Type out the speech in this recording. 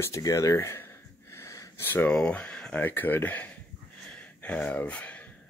Together so I could have.